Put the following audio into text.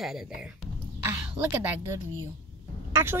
Headed there. Ah, look at that good view. Actually,